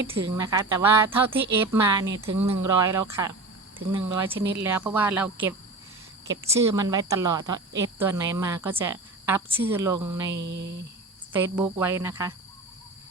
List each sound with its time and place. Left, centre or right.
0.0 s a woman's voice: centre
10.3 s a sound: right
11.3 s a woman's voice: centre